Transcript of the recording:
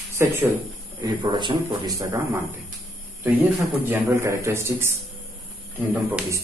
Sexual reproduction protista का मानते हैं। तो ये था कुछ general characteristics kingdom protista.